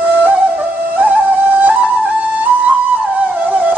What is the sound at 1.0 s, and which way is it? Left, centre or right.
Music, right.